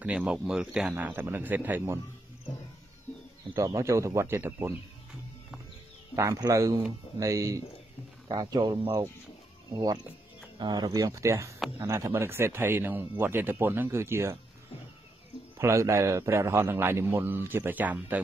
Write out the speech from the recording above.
គ្នាមកមើលផ្ទះអនាថបិណ្ឌិកសេដ្ឋីមុន បន្ទាប់មកចូលទៅវត្តចេតពុន។ តាមផ្លូវនៃការចូលមកវត្ត រវាងផ្ទះអនាថបិណ្ឌិកសេដ្ឋីនិងវត្តចេតពុនហ្នឹង គឺជាផ្លូវដែលព្រះអរហន្តទាំងឡាយនិមន្តជាប្រចាំទៅ។